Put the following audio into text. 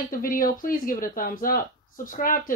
Like the video, please give it a thumbs up. Subscribe to